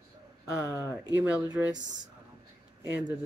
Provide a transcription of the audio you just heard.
email address in the